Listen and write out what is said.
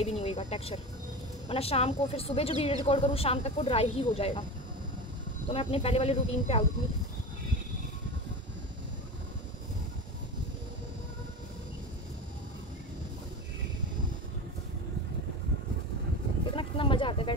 भी नहीं होएगा टेक्सचर, वरना शाम को फिर सुबह जो वीडियो रिकॉर्ड करूँ शाम तक वो ड्राई ही हो जाएगा। तो मैं अपने पहले वाले रूटीन पे आ गई। देखना कितना मज़ा आता है।